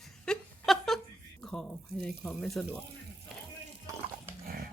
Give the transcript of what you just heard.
ขออภัยในความไม่สะดวก